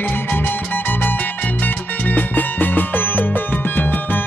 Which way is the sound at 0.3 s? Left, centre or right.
Left.